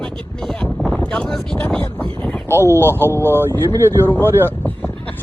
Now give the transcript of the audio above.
Gitmeye. Yalnız gidemiyorum diye. Allah Allah. Yemin ediyorum var ya.